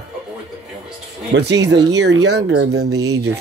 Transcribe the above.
Aboard the newest fleet. But she's a year younger than the age of